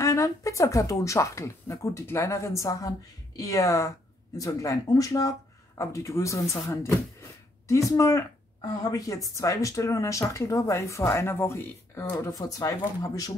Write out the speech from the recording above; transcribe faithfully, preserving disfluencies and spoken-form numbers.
Einen Pizzakartonschachtel. Na gut, die kleineren Sachen eher in so einen kleinen Umschlag, aber die größeren Sachen die. Diesmal äh, habe ich jetzt zwei Bestellungen in der Schachtel da, weil ich vor einer Woche äh, oder vor zwei Wochen habe ich schon